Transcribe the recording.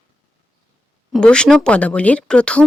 বৈষ্ণব পদাবলীর প্রথম